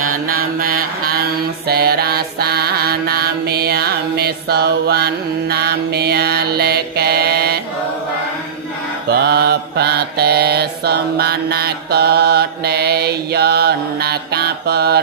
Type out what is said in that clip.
Namahaṃ sirasā namāmi suvaṇṇamālike pubbate sumanakoṭiyo nāgapurakkho